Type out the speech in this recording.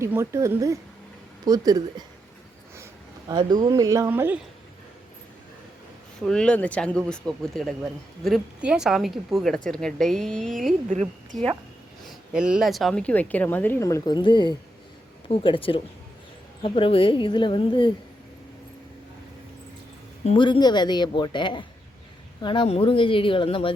மொட்டு வந்து பூத்துருது. அதுவும் இல்லாமல் ஃபுல்லாக அந்த சங்கு புஷ்பம் பூத்து கிடக்கு பாருங்க. திருப்தியாக சாமிக்கு பூ கிடச்சிருங்க. டெய்லி திருப்தியாக எல்லா சாமிக்கும் வைக்கிற மாதிரி நம்மளுக்கு வந்து பூ கிடச்சிரும். அப்புறம் இதில் வந்து முருங்கை விதைய போட்டேன். ஆனால் முருங்கை செடி வளர்ந்த மாதிரி.